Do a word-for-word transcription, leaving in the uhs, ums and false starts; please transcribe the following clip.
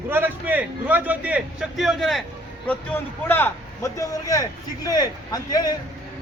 ಗೃಹಲಕ್ಷ್ಮಿ, ಗೃಹ ಜ್ಯೋತಿ, ಶಕ್ತಿ ಯೋಜನೆ ಪ್ರತಿಯೊಂದು ಕೂಡ ಮಧ್ಯಮವರಿಗೆ ಸಿಗ್ಲಿ ಅಂತೇಳಿ.